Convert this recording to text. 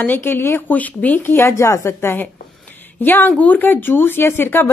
के लिए खुश्क भी किया जा सकता है, या अंगूर का जूस या सिरका।